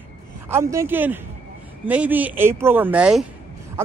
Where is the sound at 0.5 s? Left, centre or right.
Centre.